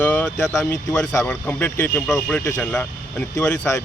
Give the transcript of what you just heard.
तर त्यात आम्ही तिवारी साहेबांकडे कंप्लेंट केली पिंपळगाव पोलीस स्टेशनला आणि तिवारी साहेब.